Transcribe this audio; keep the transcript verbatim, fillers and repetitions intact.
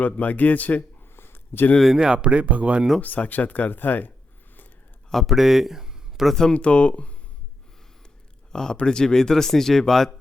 માગીએ છીએ, જેને લઈને આપણે ભગવાનનો સાક્ષાત્કાર થાય. આપણે પ્રથમ તો આપણે જે વેદરસની જે વાત.